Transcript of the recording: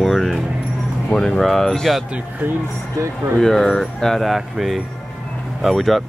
Morning. Morning, Roz. You got the cream stick right We are at Acme. We dropped